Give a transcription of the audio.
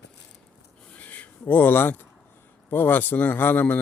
Oğlan babasının hanımının.